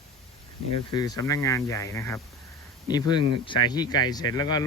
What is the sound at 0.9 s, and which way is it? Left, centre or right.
Speech, centre.